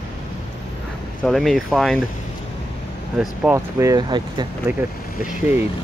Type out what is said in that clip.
So let me find a spot where I can, like a shade.